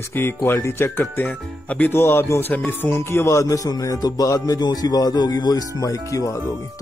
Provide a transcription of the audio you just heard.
इसकी quality check करते हैं। अभी तो आप जो है फ़ोन की आवाज़ में सुन रहे हैं, तो बाद में जो सी आवाज़ होगी वो इस माइक की आवाज़ होगी।